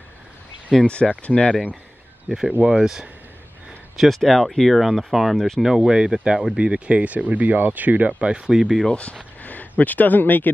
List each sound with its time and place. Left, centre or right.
0.8 s speech: left
2.2 s speech: centre
3.9 s speech: centre
5.8 s speech: centre
8.9 s speech: left